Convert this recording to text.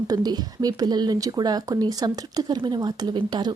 ఉంటుంది. మీ పిల్లల నుంచి కూడా కొన్ని సంతృప్తికరమైన వార్తలు వింటారు.